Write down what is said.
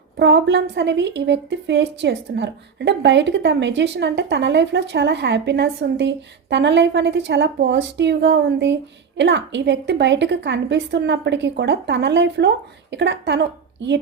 Problems అనేవి ఈ వ్యక్తి ఫేస్ చేస్తున్నారు. అంటే బయటకు the magician అంటే తన లైఫ్లో చాలా హ్యాపీనెస్ ఉంది, తన లైఫ్ అనేది చాలా పాజిటివ్గా ఉంది, ఇలా ఈ వ్యక్తి బయటకు కనిపిస్తున్నప్పటికీ కూడా తన లైఫ్లో ఇక్కడ తను